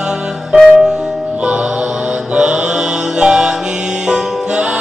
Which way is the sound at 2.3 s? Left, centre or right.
Centre.